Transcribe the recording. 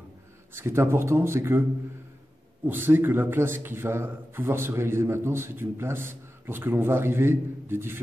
Ce qui est important, c'est que on sait que la place qui va pouvoir se réaliser maintenant, c'est une place lorsque l'on va arriver des différents.